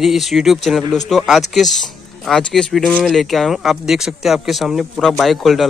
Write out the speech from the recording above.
इस YouTube channel पर। दोस्तों आज के इस वीडियो में मैं लेके आया हूँ, आप देख सकते हैं आपके सामने पूरा बाइक होल्डर।